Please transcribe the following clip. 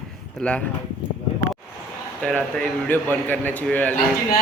चला तर आता हे व्हिडिओ बंद करण्याची वेळ आली.